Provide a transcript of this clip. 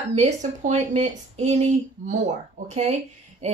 Miss appointments anymore, okay?